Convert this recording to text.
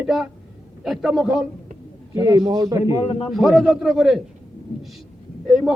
এটা একটা মহল ষড়যন্ত্র করে এই।